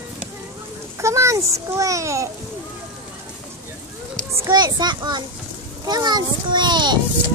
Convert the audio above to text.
Come on, Squirt. Squirt's that one. Come on, Squirt.